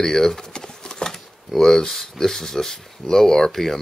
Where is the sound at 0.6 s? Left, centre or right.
Left.